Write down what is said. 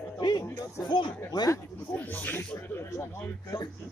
Oui, fourme. Ouais.